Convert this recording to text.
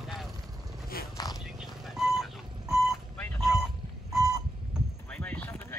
Bay thật chậm. Máy bay sắp cất cánh.